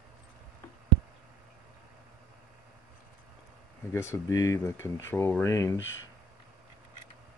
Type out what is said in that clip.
I guess would be the control range.